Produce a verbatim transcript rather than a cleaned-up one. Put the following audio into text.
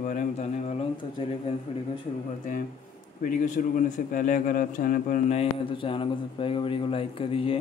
बारे में बताने वाला हूं। तो चलिए फ्रेंड्स, वीडियो को शुरू करते हैं। वीडियो को शुरू करने से पहले अगर आप चैनल पर नए हैं तो चैनल को सब्सक्राइब कर वीडियो को लाइक कर दीजिए।